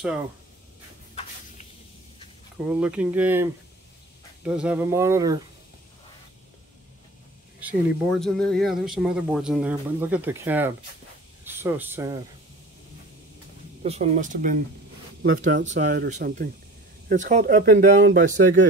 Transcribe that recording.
So, cool looking game. Does have a monitor. You see any boards in there? Yeah, there's some other boards in there, but look at the cab. It's so sad. This one must have been left outside or something. It's called Up and Down by Sega.